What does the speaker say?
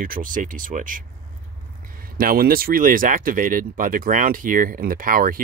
Neutral safety switch. Now when this relay is activated by the ground here and the power here,